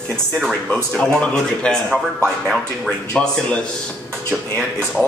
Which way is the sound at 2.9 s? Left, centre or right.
Centre.